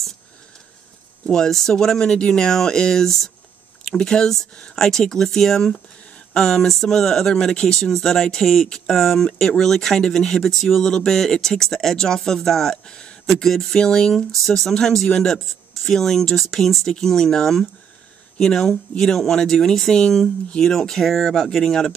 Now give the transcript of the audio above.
Was. So what I'm going to do now is, because I take lithium and some of the other medications that I take, it really kind of inhibits you a little bit. It takes the edge off of that, the good feeling. So sometimes you end up feeling just painstakingly numb. You know, you don't want to do anything. You don't care about getting out of